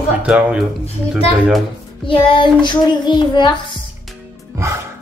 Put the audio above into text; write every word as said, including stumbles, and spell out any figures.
Plus tard, de Gaiam. Il y a une jolie reverse.